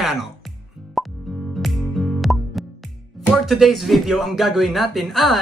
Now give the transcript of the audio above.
Channel. For today's video, ang gagawin natin ay